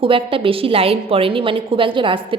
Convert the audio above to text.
খুব একটা বেশি লাইন পড়েনি, মানে খুব একজন আসতে।